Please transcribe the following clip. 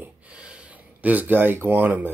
This guy Iguanaman.